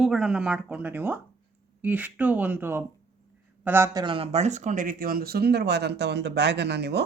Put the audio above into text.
ಹೂಗಳನ್ನು ಮಾಡಿಕೊಂಡು ನೀವು ಇಷ್ಟು ಒಂದು ಪದಾರ್ಥಗಳನ್ನು ಬಳಸ್ಕೊಂಡು ಈ ರೀತಿ ಒಂದು ಸುಂದರವಾದಂಥ ಒಂದು ಬ್ಯಾಗನ್ನು ನೀವು.